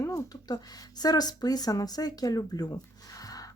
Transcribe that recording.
Ну, тобто, все розписано, все як я люблю.